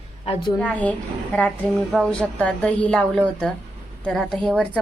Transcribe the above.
अजून आहे. रात्री मी पाहू शकता दही लावलं होतं, तर आता हे वरचं.